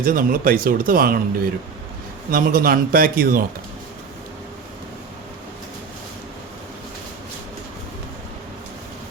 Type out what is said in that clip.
നമ്മൾ പൈസ കൊടുത്ത് വാങ്ങേണ്ടി വരും. നമുക്കൊന്ന് അൺപാക്ക് ചെയ്ത് നോക്കാം.